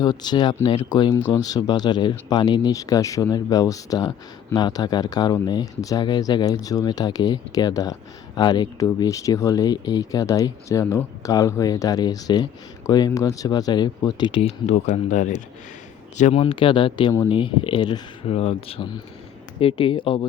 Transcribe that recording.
হচ্ছে আপনার করিমগঞ্জ বাজারের পানি নিষ্কাশনের ব্যবস্থা না থাকার কারণে জায়গায় জায়গায় জমে থাকে কেদা, আর একটু বৃষ্টি হলেই এই কেদাই যেন কাল হয়ে দাঁড়িয়েছে করিমগঞ্জ বাজারের প্রতিটি দোকানদারের। যেমন কেদা তেমনি এর লোকজন। এটি।